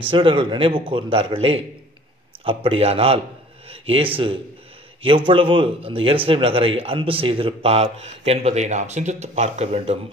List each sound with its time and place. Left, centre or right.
0.1 s speech: right